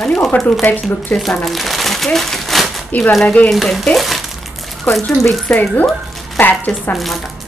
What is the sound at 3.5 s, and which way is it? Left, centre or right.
Speech, centre.